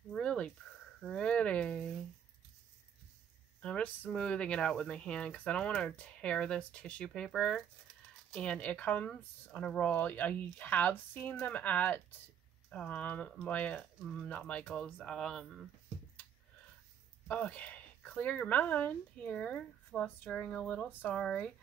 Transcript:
Really pretty. I'm just smoothing it out with my hand because I don't want to tear this tissue paper. And it comes on a roll. I have seen them at my, not Michael's, okay, clear your mind here. Flustering a little, sorry.